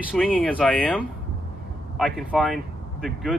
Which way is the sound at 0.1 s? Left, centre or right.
Centre.